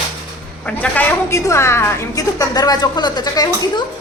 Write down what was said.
પણ ચકાએ શું કીધું? આ એમ કીધું કે તમે દરવાજો ખોલો, તો ચકાએ શું કીધું?